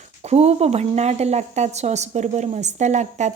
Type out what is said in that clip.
खूप भन्नाट लागतात, सॉसबरोबर मस्त लागतात.